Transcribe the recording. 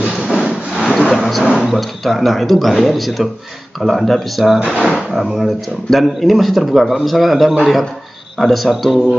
Itu tidak langsung membuat kita. Nah, itu bahaya di situ kalau Anda bisa mengalir. Dan ini masih terbuka. Kalau misalkan Anda melihat ada satu